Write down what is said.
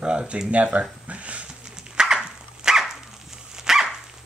Never.